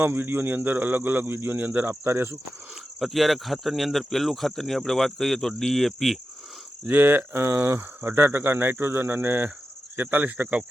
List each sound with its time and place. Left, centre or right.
0.0 s speech: right
3.0 s speech: centre
6.9 s speech: right